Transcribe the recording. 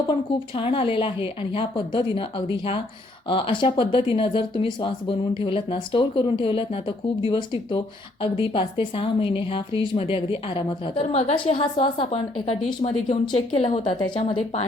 पण खूप छान आलेला आहे. आणि ह्या पद्धतीनं अगदी अशा पद्धतीनं जर तुम्ही सॉस बनवून ठेवलात ना, स्टोअर करून ठेवलात ना, तर खूप दिवस टिकतो. अगदी 5 ते 6 महिने ह्या फ्रीजमध्ये अगदी आरामात राहतो. तर मगाशी हा सॉस आपण एका डिशमध्ये घेऊन चेक केला होता, त्याच्यामध्ये पाणी.